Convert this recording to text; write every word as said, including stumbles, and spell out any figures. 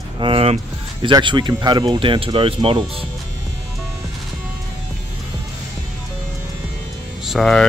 Um, is actually compatible down to those models. So.